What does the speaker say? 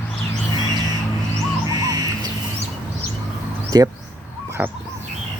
เจ็บ ครับ